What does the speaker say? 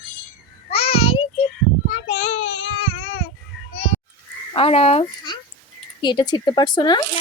আরাফ, কি এটা ছিঁড়তে পারছো না?